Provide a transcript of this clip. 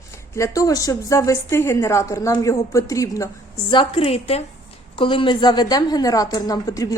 Для того, щоб завести генератор, нам його потрібно закрити. Коли ми заведемо генератор, нам потрібно